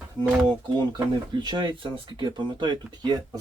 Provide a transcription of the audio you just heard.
Но колонка не включається, наскільки я пам'ятаю, тут є.